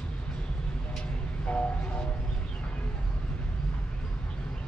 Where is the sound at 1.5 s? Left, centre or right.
Left.